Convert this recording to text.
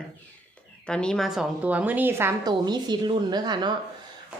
ตอนนี้มาสองตัวเมื่อนี้สามตัวมีสิทธิ์รุ่นเด้อค่ะเนาะ